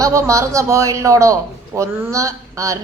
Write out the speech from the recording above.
അളവ് മറന്നു പോയില്ലോടോ? 1.